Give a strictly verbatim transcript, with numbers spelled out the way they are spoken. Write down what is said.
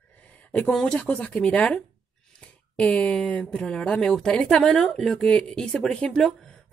Hay como muchas cosas que mirar, eh, pero la verdad me gusta. En esta mano lo que hice, por ejemplo,